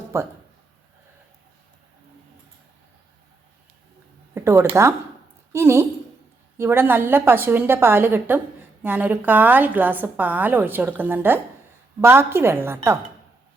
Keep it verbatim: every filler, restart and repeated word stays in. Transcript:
ഉപ്പ് ഇട്ട് കൊടുക്കാം. ഇനി ഇവിടെ നല്ല പശുവിന്റെ പാല് കിട്ടും. ഞാനൊരു കാൽ ഗ്ലാസ് പാൽ ഒഴിച്ചു കൊടുക്കുന്നുണ്ട്. ബാക്കി വെള്ളം കേട്ടോ.